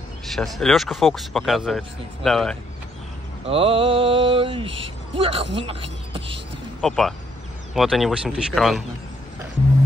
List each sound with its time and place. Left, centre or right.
0.3 s speech: centre
3.4 s speech: centre
6.8 s speech: centre